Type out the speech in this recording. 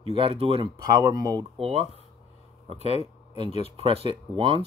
You got to do it in power mode off, okay? And just press it once.